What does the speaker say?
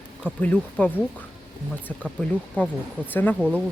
Капелюх-павук. Це капелюх-павук. Оце на голову.